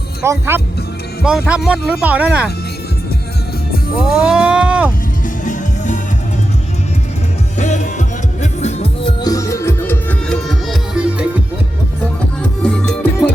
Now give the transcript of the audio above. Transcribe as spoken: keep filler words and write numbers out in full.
กองทัพ กองทัพมดหรือเปล่านั่นน่ะ โอ้